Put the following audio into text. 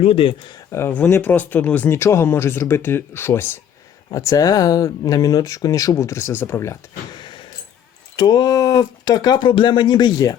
Люди, вони просто, ну, з нічого можуть зробити щось. А це на минуточку не шубу в труси заправляти. То така проблема ніби є.